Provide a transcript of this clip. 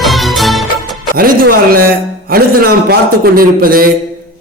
ஹரித்துவாரில் அடுத்து நாம் பார்த்து கொண்டிருப்பது.